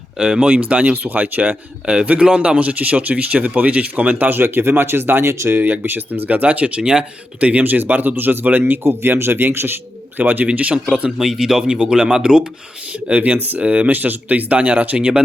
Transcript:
Moim zdaniem, słuchajcie, wygląda. Możecie się oczywiście wypowiedzieć w komentarzu, jakie wy macie zdanie, czy jakby się z tym zgadzacie, czy nie. Tutaj wiem, że jest bardzo dużo zwolenników, wiem, że większość, chyba 90% mojej widowni w ogóle ma drób, więc myślę, że tutaj zdania raczej nie będą.